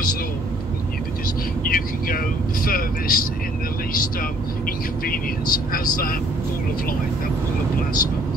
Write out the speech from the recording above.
Doesn't all, wouldn't you? Because you can go the furthest in the least inconvenience as that ball of light, that ball of plasma.